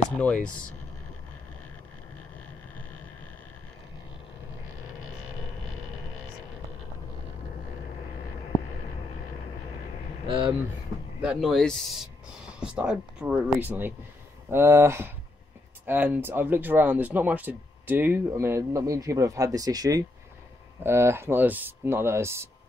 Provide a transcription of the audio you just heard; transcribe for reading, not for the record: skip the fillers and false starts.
This noise. That noise started recently, and I've looked around. There's not much to do. I mean, not many people have had this issue. Not that as.